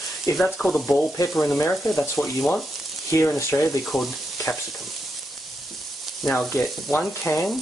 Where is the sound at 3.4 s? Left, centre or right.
Left.